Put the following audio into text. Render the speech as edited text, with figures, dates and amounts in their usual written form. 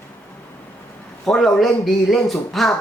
เพราะเราเล่นดีเล่นสุภาพ